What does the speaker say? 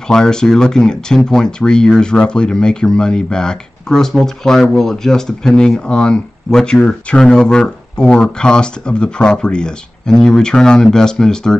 So you're looking at 10.3 years roughly to make your money back. Gross multiplier will adjust depending on what your turnover or cost of the property is. And your return on investment is